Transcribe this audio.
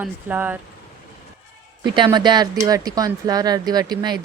Cornflower. पिठामध्ये अर्धी वाटी कॉर्नफ्लॉवर, अर्धी वाटी मैदा.